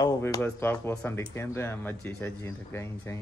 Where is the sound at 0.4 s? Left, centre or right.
Centre.